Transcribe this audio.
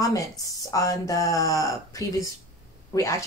Comments on the previous reaction.